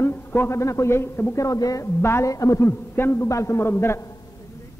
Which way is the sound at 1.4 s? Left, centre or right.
Left.